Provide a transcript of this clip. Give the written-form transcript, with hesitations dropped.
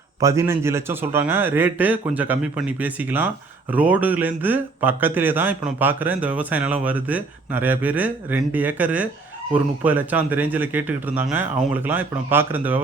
15 லட்சம் சொல்கிறாங்க. ரேட்டு கொஞ்சம் கம்மி பண்ணி பேசிக்கலாம். ரோடுலேருந்து பக்கத்திலே தான் இப்போ நம்ம பார்க்குற இந்த விவசாய நிலம் வருது. நிறையா பேர் 2 ஏக்கரு ஒரு 30 லட்சம் அந்த ரேஞ்சில் கேட்டுக்கிட்டு இருந்தாங்க. அவங்களுக்கெல்லாம் இப்போ நம்ம பார்க்குற இந்த